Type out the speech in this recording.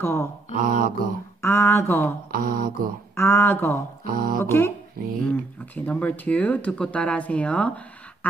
악어. 악어. 악어. 악어. 악어. 오케이? 네. 오케이. Number 2. 듣고 따라하세요.